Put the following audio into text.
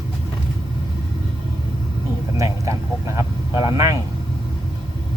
นี่ตำแหน่งในการพกนะครับ เวลานั่ง